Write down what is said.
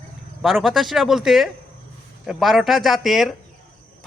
বারো পাতাশিরা বলতে 12টা জাতের।